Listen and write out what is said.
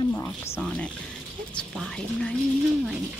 Shamrocks on it. It's $5.99.